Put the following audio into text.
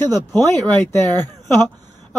To the point right there.